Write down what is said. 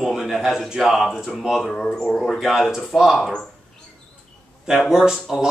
Woman that has a job, that's a mother, or a guy that's a father, that works a lot.